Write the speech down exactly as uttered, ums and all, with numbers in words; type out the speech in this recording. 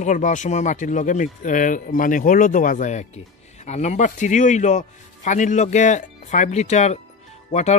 করবার সময় মাটির লগে মানে হলো দেওয়া যায় আর কি। আর নাম্বার থ্রি হইল পানির লগে five litre water.